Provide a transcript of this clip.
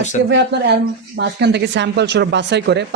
আজকে ভাই আপনার এর মাঝখান থেকে স্যাম্পল স্বরূপ বাছাই করে।